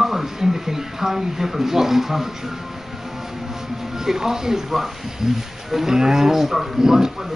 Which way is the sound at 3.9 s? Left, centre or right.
Centre.